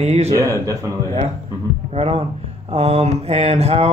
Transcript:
Or? Yeah, definitely. Yeah. Mm-hmm. Right on. And how